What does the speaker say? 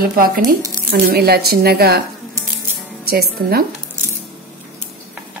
తమలపాకుని మనం ఇలా చిన్నగా చేసుకుందాం.